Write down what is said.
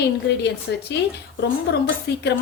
Ingredients வச்சு ரொம்ப ரொம்ப சீக்கிரமாக.